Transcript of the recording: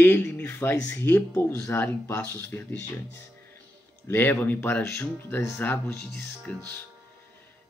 Ele me faz repousar em pastos verdejantes. Leva-me para junto das águas de descanso.